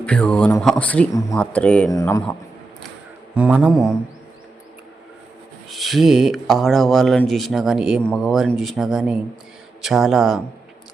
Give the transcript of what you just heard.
నమః. శ్రీ మాత్రే నమః. మనము ఏ ఆడవాళ్ళని చూసినా కానీ, ఏ మగవారిని చూసినా కానీ చాలా.